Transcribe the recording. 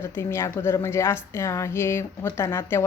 तर ते मी अगोदर म्हणजे हे होता ना तेव्हा.